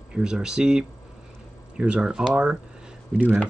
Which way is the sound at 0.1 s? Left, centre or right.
Centre.